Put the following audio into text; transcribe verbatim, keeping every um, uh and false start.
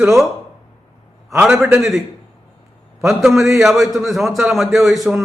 ఆడబిడ్డనిది పంతొమ్మిది యాభై తొమ్మిది సంవత్సరాల మధ్య వయసు ఉన్న.